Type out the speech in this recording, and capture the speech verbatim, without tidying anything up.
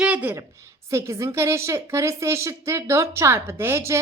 Derim. sekizin karesi, karesi eşittir dört çarpı D C.